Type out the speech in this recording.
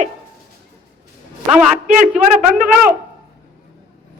ನಾವು ಆತ್ಮೀಯ ಶಿವರ ಬಂಧುಗಳು.